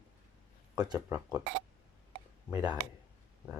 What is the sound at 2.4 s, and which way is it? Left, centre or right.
Speech, centre.